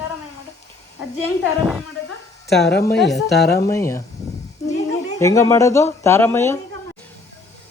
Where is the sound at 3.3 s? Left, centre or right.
Left.